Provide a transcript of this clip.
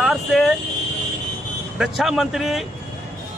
से रक्षा मंत्री।